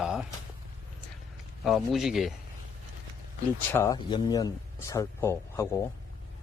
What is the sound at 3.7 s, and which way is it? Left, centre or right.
Speech, centre.